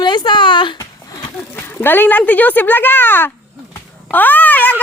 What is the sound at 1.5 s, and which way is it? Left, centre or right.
Speech, left.